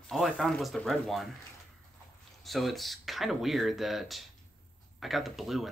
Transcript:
All I found was the red one. So it's kind of weird that I got the blue.